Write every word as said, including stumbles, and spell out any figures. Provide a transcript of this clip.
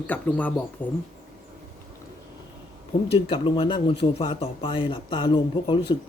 กลับลงมาบอกผม ผมจึงกลับลงมานั่งบนโซฟาต่อไปหลับตาลงเพราะความรู้สึก